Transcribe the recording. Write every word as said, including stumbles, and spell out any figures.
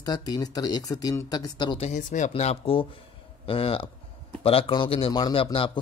स्तर, तीन स्तर, एक से तीन तक स्तर होते हैं इसमें। अपने आप को परागकणों के निर्माण में अपने आप को।